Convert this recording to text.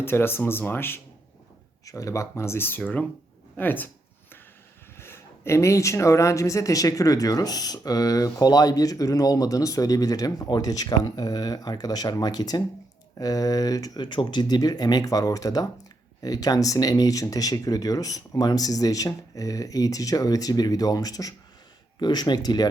Terasımız var. Şöyle bakmanızı istiyorum. Evet. Emeği için öğrencimize teşekkür ediyoruz. Kolay bir ürün olmadığını söyleyebilirim. Ortaya çıkan arkadaşlar maketin. Çok ciddi bir emek var ortada. Kendisine emeği için teşekkür ediyoruz. Umarım sizler için eğitici, öğretici bir video olmuştur. Görüşmek dileğiyle.